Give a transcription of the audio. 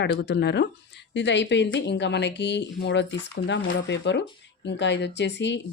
అడుగుతున్నారు. ఇది అయిపోయింది. ఇంకా మనకి మూడో తీసుకుందాం, మూడో పేపరు. ఇంకా ఇది వచ్చేసి.